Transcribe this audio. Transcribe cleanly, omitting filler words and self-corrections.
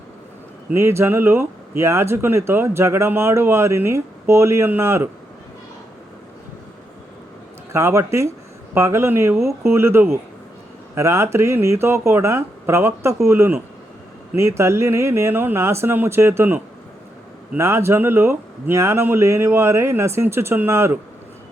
నీ జనులు యాజకునితో జగడమాడు వారిని పోలియున్నారు. కాబట్టి పగలు నీవు కూలుదువు, రాత్రి నీతో కూడా ప్రవక్త కూలును. నీ తల్లిని నేను నాశనము చేతును. నా జనులు జ్ఞానము లేనివారై నశించుచున్నారు.